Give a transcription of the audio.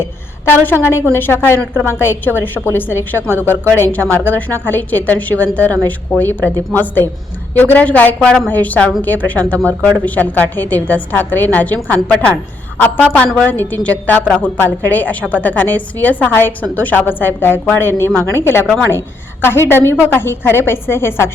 त्या अनुषंगाने गुन्हे शाखा युनिट क्रमांक 1चे वरिष्ठ पोलीस निरीक्षक मधुकर कड यांच्या मार्गदर्शनाखाली चेतन श्रीवंत, रमेश कोळी, प्रदीप मस्ते, योगीराज गायकवाड, महेश साळुंके, प्रशांत मरकड, विशाल काठे, देविदास ठाकरे, नाजिम खान पठाण, आप्पा पानवळ, नितीन जगताप, राहुल पालखेडे अशा पथकाने स्वीय सहाय्यक संतोष आबासाहेब गायकवाड यांनी मागणी केल्याप्रमाणे काही डमी व काही खरे पैसे हे साक्ष.